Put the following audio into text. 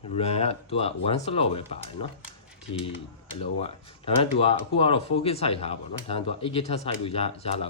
RAM ကသူက1 slot ပဲပါတယ်နော်ဒီအလုံးက။ဒါပေမဲ့သူကအခုကတော့ 4 GB စိုက်ထားပါတော့ဒါကသူက 8 GB ထပ်စိုက်လို့ရရလောက်။